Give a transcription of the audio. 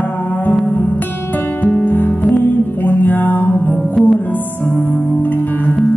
Com um punhal no coração.